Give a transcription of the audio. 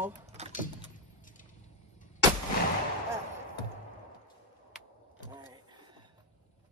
All right.